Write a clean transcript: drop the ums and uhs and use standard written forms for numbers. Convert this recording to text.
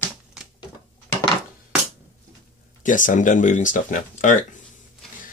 Yes, I'm done moving stuff now. All right.